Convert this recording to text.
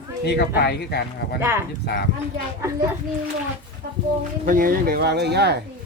นี่ก็ไปคือกันครับวัน จ้ะ 23 อันใหญ่อันเล็กมีหมดกระโปรงนี่ เป็นไงยังได้ว่าเลยยาย